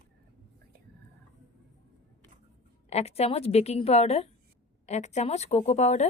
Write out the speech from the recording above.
1 চামচ baking powder, 1 চামচ cocoa powder.